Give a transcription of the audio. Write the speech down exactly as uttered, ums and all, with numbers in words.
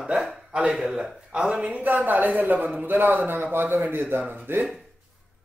அலைகள்ல. ஆகவே மின்காந்த அலைகள்ல வந்து முதலாவது நாங்க பார்க்க வேண்டியதுதான் வந்து.